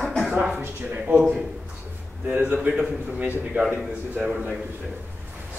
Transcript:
صح؟ Fish gelatin. Okay. There is a bit of information regarding this which I would like to share.